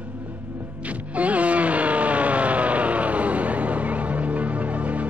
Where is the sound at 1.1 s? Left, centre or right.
Right.